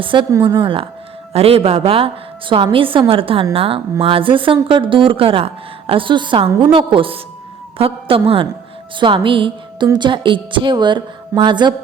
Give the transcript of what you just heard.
हसत म्हणाला, अरे बाबा, स्वामी समर्थांना माझं संकट दूर करा असं सांगू नकोस. फक्त म्हण, स्वामी, तुमच्या इच्छेवर माझं.